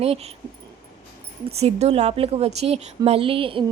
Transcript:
సిద్ధు లోపలికి వచ్చి మళ్ళీ.